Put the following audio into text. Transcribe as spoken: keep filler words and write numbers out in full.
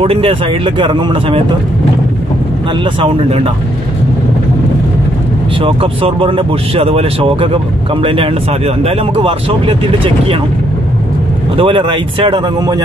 റോഡിന്റെ സൈഡിലൊക്കെ ഇറങ്ങുന്ന സമയത്ത് നല്ല സൗണ്ട് ഉണ്ട് കണ്ടോ. ഷോക്ക് അബ്സോർബറിന്റെ ബുഷ്, അതുപോലെ ഷോക്കൊക്കെ കംപ്ലൈന്റ് ആയതിന്റെ സാധ്യത. എന്തായാലും നമുക്ക് വർക്ക്ഷോപ്പിലെത്തിയിട്ട് ചെക്ക് ചെയ്യണം. അതുപോലെ റൈറ്റ് സൈഡ് ഇറങ്ങുമ്പോൾ.